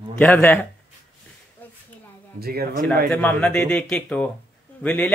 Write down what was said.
क्या था? जिगर। अच्छी लगते मामना दे दे एक एक तो वे ले।